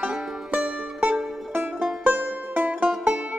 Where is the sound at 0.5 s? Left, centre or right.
Right.